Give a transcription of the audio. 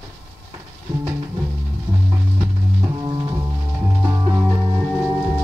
(no speech)